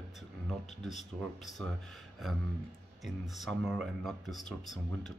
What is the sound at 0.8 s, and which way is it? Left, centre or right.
Speech, left.